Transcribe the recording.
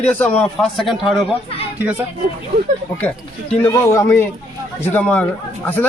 আছোঁ, আমাৰ first, second, third হ'ব, ঠিক আছে। অ'কে, 3 নম্বৰ আমি যিটো আমাৰ আছিলে।